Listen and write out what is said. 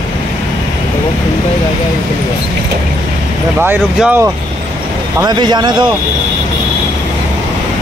तो वो सुनता ही रह गया इसलिए। अरे भाई रुक जाओ, हमें भी जाने दो।